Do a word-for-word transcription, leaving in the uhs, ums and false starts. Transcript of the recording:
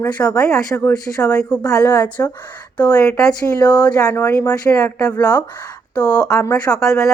সবাই আশা করছি সবাই খুব ভালো আছো। তো এটা ছিল জানুয়ারি মাসের একটা ভ্লগ। তো আমরা সকালবেলা।